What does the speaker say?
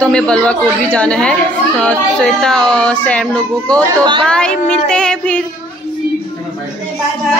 तो हमें बलुवाकोट भी जाना है तो श्वेता और सैम लोगों को। तो बाय, मिलते हैं फिर।